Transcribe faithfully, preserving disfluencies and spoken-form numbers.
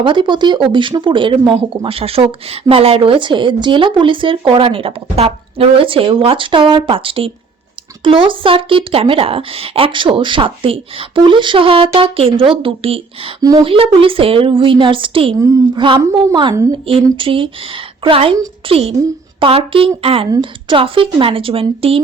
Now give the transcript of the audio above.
সভাধিপতি ও বিষ্ণুপুরের মহকুমা শাসক। মেলায় রয়েছে জেলা পুলিশের কড়া নিরাপত্তা। রয়েছে ওয়াচ টাওয়ার পাঁচটি, close circuit camera একশো সাতটি, পুলিশ সহায়তা কেন্দ্র দুটি, মহিলা পুলিশের উইনার্স টিম, ভ্রাম্যমাণ anti crime team, parking and traffic management team.